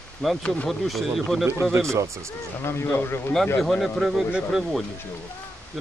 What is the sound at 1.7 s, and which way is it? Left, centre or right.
Speech, right.